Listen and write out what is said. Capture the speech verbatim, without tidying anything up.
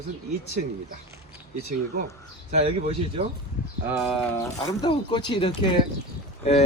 이 층입니다. 이 층이고, 자, 여기 보시죠. 아, 아름다운 꽃이 이렇게.